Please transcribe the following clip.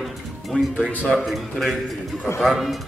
Muy intensa entre Yucatán,